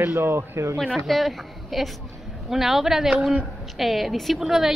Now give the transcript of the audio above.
Bueno, este es una obra de un discípulo de